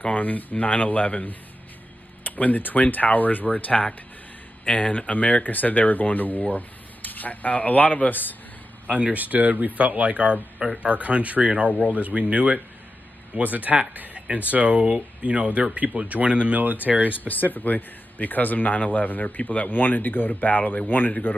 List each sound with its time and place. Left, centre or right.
0.1 s a man's voice: left
9.0 s speech: right
17.2 s a man's voice: left
19.7 s a man's voice: left